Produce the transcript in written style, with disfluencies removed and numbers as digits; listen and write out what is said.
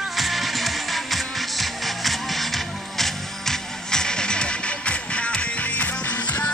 (no speech)